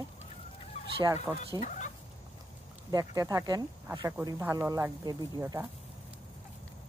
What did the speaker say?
Share করছি, দেখতে থাকেন, আশা করি ভালো লাগবে ভিডিওটা।